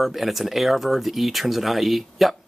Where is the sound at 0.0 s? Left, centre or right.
Centre.